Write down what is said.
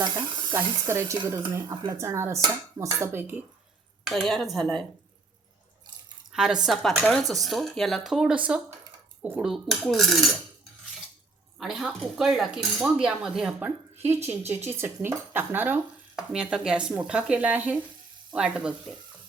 आता काहीच करायची गरज नाही, आपला चणा रस्सा मस्तपैकी तयार झाला आहे. हा रस्सा पातळच असतो, याला थोडंसं उकळू देऊया आणि हा उकळला की मग यामध्ये आपण ही चिंचेची चटणी टाकणार आहोत. मी आता गॅस मोठा केला आहे, वाट बघते.